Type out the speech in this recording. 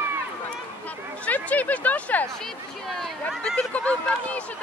Szybciej byś doszedł! Szybciej! Jakby tylko był pewniejszy.